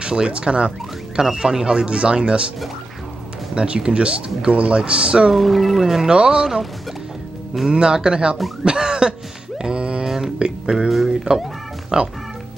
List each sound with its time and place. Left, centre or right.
0.0 s speech: right
1.3 s speech: right
3.5 s speech: right
5.3 s speech: centre
6.0 s speech: right
7.8 s speech: right
8.6 s cough: right
9.6 s a sound: right
10.0 s a sound: centre
10.4 s speech: right
11.1 s speech: centre